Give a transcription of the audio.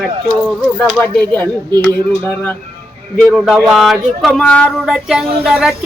చోరుడవది గంభీరుడర బిరుడవాది కుమారుడ చందర.